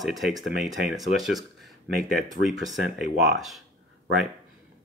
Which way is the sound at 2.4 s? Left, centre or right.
Centre.